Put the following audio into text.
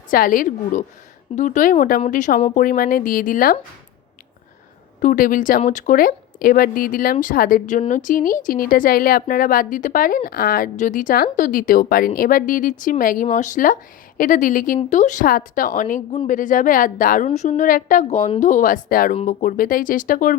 চালের গুঁড়ো। দুটোই মোটামুটি সমপরিমাণে দিয়ে দিলাম, 2 টেবিল চামচ করে। এবার দিয়ে দিলাম স্বাদের জন্য চিনি। চিনিটা চাইলে আপনারা বাদ দিতে পারেন, আর যদি চান তো দিতেও পারেন। এবার দিয়ে দিচ্ছি ম্যাগি মশলা। এটা দিলে কিন্তু স্বাদটা অনেক গুণ বেড়ে যাবে আর দারুণ সুন্দর একটা গন্ধও আসতে আরম্ভ করবে, তাই চেষ্টা করবেন।